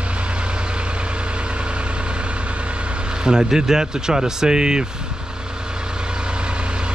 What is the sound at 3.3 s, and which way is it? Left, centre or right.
Speech, centre.